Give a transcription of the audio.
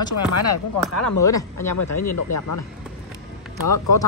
Nói chung là máy này cũng còn khá là mới này, anh em có thể thấy nhìn độ đẹp nó này. Đó, có.